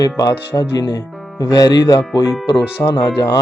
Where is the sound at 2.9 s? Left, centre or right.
Left.